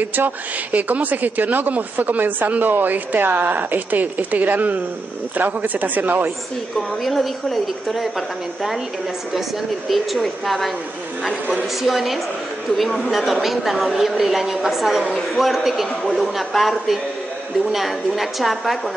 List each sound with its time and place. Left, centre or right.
0.0 s speech: right
7.0 s a woman's voice: centre
9.8 s a woman's voice: centre